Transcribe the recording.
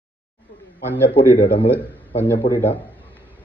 മഞ്ഞപ്പൊടി ഇടുക, നമ്മൾ മഞ്ഞപ്പൊടി ഇടാം.